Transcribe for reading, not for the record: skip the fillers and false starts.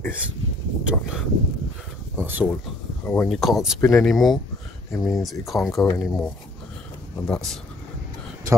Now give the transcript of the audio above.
It's done. That's all. And when you can't spin anymore, it means it can't go anymore. And that's.